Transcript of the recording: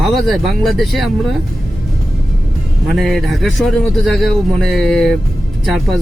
ভাবা যায় বাংলাদেশে আমরা মানে ঢাকা শহরের মতো জায়গায়ও মানে 4-5